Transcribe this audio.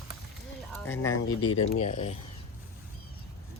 นั่งดีๆ เด้อเมียเอ้ย